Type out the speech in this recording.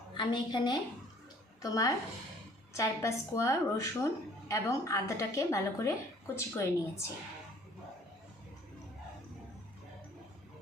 আমি এখানে তোমার 4-5 কোয়া রসুন এবং আদাটাকে ভালো করে কুচি করে নিয়েছি।